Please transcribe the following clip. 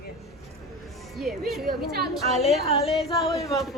Ale, ale, sa wi.